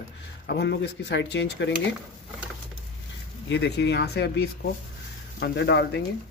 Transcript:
अब हम लोग इसकी साइड चेंज करेंगे। ये देखिए, यहाँ से अभी इसको अंदर डाल देंगे।